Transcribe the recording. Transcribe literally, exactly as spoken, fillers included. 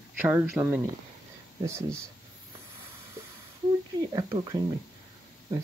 Charged lemonade. This is Fuji Apple Creamery.